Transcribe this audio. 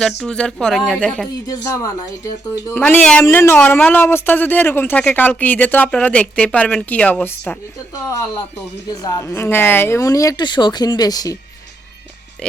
টুজার পরেন না দেখেন। ঈদের জামানা, এটা তো হইলো। মানে এমনি নর্মাল অবস্থা যদি এরকম থাকে, কালকে ঈদে তো আপনারা দেখতেই পারবেন কি অবস্থা। এটা তো আল্লাহ তৌফিকে যা দিছে। হ্যাঁ, উনি একটু শৌখিন বেশি।